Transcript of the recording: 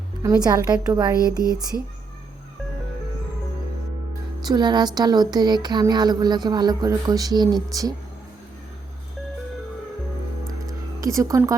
আমি জালটা একটু বাড়িয়ে দিয়েছি। চুলার আঁচটা লোতে রেখে আমি আলুগুলোকে ভালো করে কষিয়ে নিচ্ছি। কিছুক্ষণ।